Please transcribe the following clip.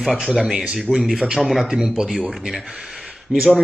Faccio da mesi, quindi facciamo un attimo un po' di ordine. Mi sono